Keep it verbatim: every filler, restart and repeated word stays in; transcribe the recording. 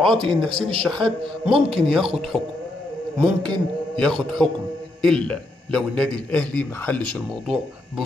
ان حسين الشحات ممكن ياخد حكم، ممكن ياخد حكم الا لو النادي الأهلي ما حلش الموضوع.